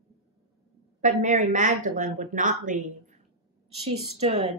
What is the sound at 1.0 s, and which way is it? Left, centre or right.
A woman's voice, right.